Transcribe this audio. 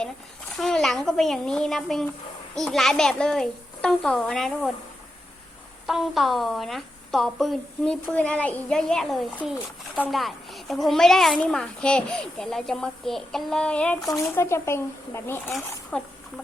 นะข้างหลังก็เป็นอย่างนี้นะ เป็นอีกหลายแบบเลย ต้องต่อนะทุกคน ต้องต่อนะ ต่อปืน มีปืนอะไรอีกเยอะแยะเลยที่ต้องได้ แต่ผมไม่ได้เอานี่มาเฮ้เดี๋ยวเราจะมาเกะกันเลยนะตรงนี้ก็จะเป็นแบบนี้นะกด